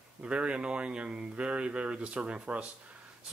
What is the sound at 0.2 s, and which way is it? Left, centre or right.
Speech, right.